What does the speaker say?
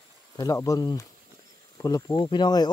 ໄປເລາະເບິ່ງຜົນລະປູກພີ່ນ້ອງເອີຍ.